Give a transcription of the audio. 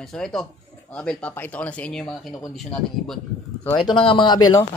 So ito, mga Abel, papakita ko na sa inyo yung mga kinukondisyon nating ibon. So ito na nga mga Abel, no?